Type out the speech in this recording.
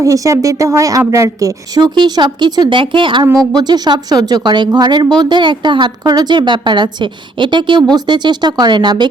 হিসাব দিতে হয় আবরারকে। সুখী সবকিছু দেখে আর মুখ বুজে সব সহ্য করে। ঘরের বউদের একটা হাত খরচের ব্যাপার আছে, এটা কেউ বুঝতে চেষ্টা করে না।